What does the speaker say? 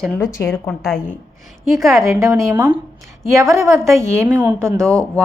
చేరుకుంటాయి. ఇక రెండవ నియమం, ఎవరి వద్ద ఏమి ఉంటుందో.